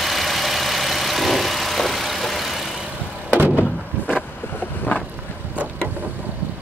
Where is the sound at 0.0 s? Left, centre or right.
Centre.